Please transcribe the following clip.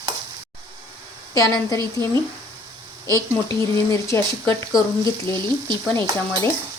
त्यानंतर इथे मी एक मोठी हिरवी मिरची अशी कट करून घेतलेली, ती पण याच्यामध्ये.